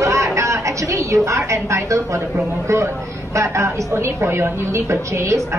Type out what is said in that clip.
Actually, you are entitled for the promo code, but it's only for your newly purchased.